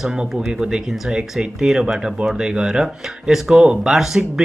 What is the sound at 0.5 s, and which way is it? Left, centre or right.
Speech, centre.